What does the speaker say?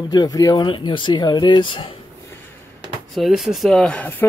We'll do a video on it and you'll see how it is. So this is the